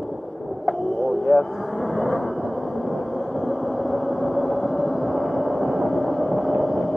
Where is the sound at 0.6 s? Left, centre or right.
Centre.